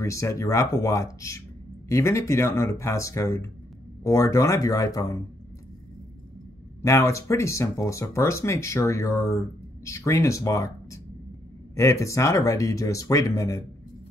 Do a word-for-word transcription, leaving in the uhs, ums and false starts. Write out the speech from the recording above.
Reset your Apple Watch, even if you don't know the passcode or don't have your iPhone. Now it's pretty simple, so first make sure your screen is locked. If it's not already, just wait a minute.